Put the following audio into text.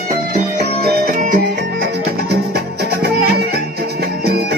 (no speech)